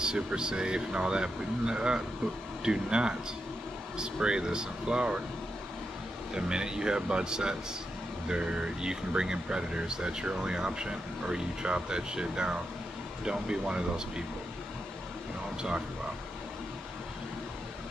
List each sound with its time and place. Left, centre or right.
0.0 s speech: right
6.3 s speech: right